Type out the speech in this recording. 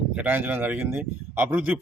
కేటాయించడం జరిగింది. అభివృద్ధి.